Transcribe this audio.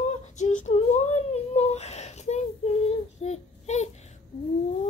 Just one more thing to say. Hey,